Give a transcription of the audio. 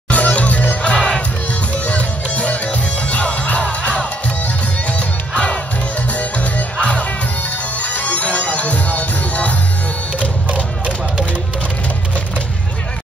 接下来打击轮到第5棒29号姚冠威。